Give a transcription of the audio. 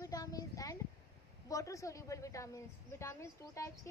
Vitamin and water soluble vitamin. Vitamin two types के।